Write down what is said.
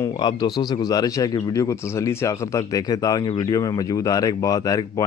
आप दोस्तों से गुजारिश है कि वीडियो को तसल्ली से आखिर तक देखें ताकि वीडियो में मौजूद हर एक बात, हर एक।